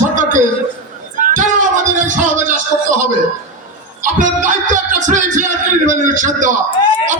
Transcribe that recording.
সরকারকে কেন আমাদের এই সমাবেশ করতে হবে? আপনার দায়িত্ব একটা free fair credible election দেওয়া।